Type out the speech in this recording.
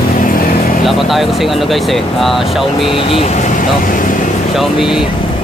Wala pa tayo kasi ano guys eh, Xiaomi Yi, no? Xiaomi Yi.